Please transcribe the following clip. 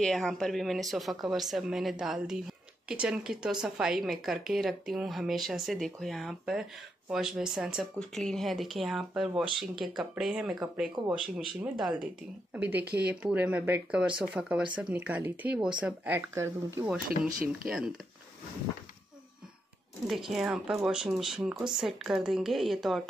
ये यहाँ पर भी मैंने सोफ़ा कवर सब मैंने डाल दी हूँ। किचन की तो सफाई मैं करके ही रखती हूँ हमेशा से। देखो यहाँ पर वॉश बेसिन सब कुछ क्लीन है। देखिए यहाँ पर वॉशिंग के कपड़े हैं, मैं कपड़े को वॉशिंग मशीन में डाल देती हूँ। अभी देखिए ये पूरे मैं bed cover, sofa cover सब निकाली थी, वो सब ऐड कर दूँगी वॉशिंग मशीन के अंदर। देखिए यहाँ पर वॉशिंग मशीन को सेट कर देंगे। ये तो ऑटो।